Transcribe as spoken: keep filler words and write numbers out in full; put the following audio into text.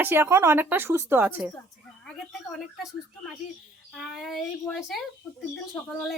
মাসি এখন অনেকটা সুস্থ আছে। সুস্থ আছে, হ্যাঁ, আগের থেকে অনেকটা সুস্থ মাসি। আহ, এই বয়সে প্রত্যেকদিন সকালবেলা।